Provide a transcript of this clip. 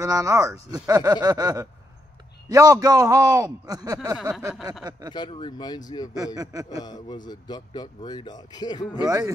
On ours. Y'all go home. Kind of reminds you of the, was it Duck, Duck, Gray Duck? Right?